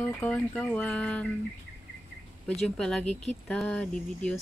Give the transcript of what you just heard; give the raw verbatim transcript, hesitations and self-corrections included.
Kawan-kawan, berjumpa lagi kita di video.